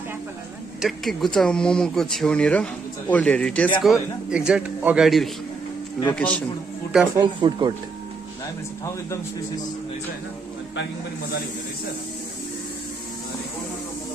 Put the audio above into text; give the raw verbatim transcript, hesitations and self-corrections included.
ट्याक्कै गुच्चा मोमोको छेउनेर old हेरिटेजको exact अगाडि लोकेसन प्याफल फुड कोर्ट। दामी रहेछ ठाउँ, एकदम स्पेसियस रहेछ होइन, अनि पार्किङ पनि मजाले हुँदो रहेछ। अनि।